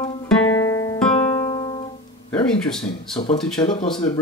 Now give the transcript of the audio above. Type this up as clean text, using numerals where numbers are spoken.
Very interesting. So ponticello close to the